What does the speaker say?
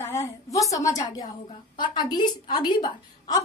है वो समझ आ गया होगा और अगली बार आप।